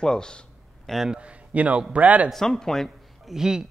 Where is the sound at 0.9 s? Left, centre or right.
Centre.